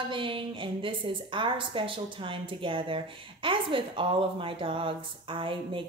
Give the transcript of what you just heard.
And this is our special time together. As with all of my dogs, I make